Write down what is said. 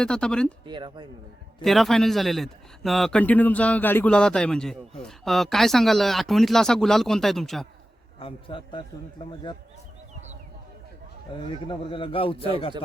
आतापर्यंत? 13 final. 13 final झालेले आहेत. कंटिन्यू तुमचा गाडी गुलालात आहे म्हणजे. काय सांगाल, आठवणीतला असा गुलाल कोणता आहे तुमच्या? आमच्या आता आठवणीतला म्हणजे एक नंबर गेला गावचा एक आता.